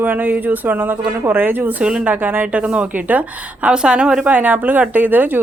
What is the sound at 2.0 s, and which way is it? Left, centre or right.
Speech, right.